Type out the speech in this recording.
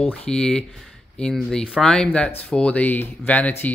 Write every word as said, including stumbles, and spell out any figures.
Here in the frame, that's for the vanity.